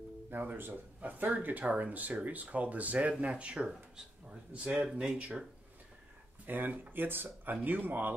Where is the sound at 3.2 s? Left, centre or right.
Right.